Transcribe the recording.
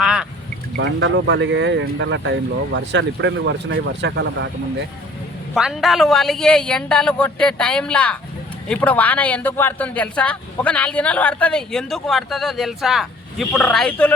బండలు బలిగే ఎండల టైంలో వర్షాలు ఇప్పుడెందుకు వర్షనాయి? వర్షాకాలం రాకముందే. బండలు వలిగే ఎండలు కొట్టే టైంలా ఇప్పుడు వాన ఎందుకు పడుతుంది తెలుసా? ఒక 4 దినాలు పడుతుంది. ఎందుకు పడుతుందో తెలుసా? ఇప్పుడు రైతులు.